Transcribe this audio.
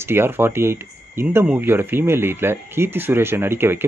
STR 48. இந்த மூவியோட female லீட்ல கீர்த்தி சுரேஷை நடிக்க வைக்க.